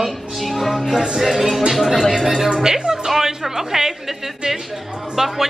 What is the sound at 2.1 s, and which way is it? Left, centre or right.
Speech, centre.